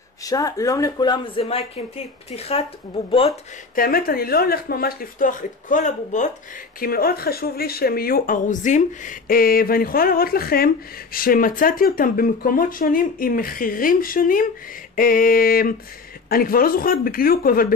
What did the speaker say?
שלום לכולם, זה מייק קימטי, פתיחת בובות. את האמת, אני לא הולכת ממש לפתוח את כל הבובות, כי מאוד חשוב לי שהם יהיו ארוזים, ואני יכולה להראות לכם שמצאתי אותם במקומות שונים עם מחירים שונים. אני כבר לא זוכרת בדיוק, אבל.